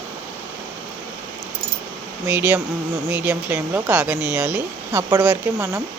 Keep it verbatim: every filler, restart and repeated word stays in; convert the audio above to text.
Medium medium ఫ్లేమ్లో కాగనీయాలి. అప్పటి వరకు మనం.